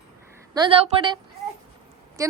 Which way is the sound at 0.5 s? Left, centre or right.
Centre.